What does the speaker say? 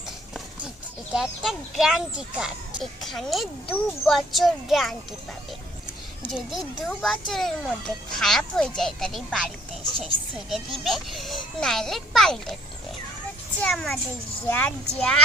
এটা একটা guarantee card, এখানে 2 বছর গ্যারান্টি পাবে। যদি 2 বছরের মধ্যে খারাপ হয়ে যায় তাহলে বাড়িতে এসে সেরে দিবে, নাহলে পাল্টে দিবে। হচ্ছে আমাদের।